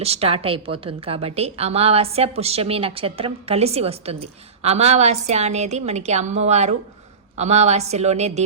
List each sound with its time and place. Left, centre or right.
0.0 s a woman's voice: centre